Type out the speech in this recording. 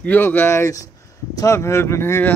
Yo guys, Tom Herdman here.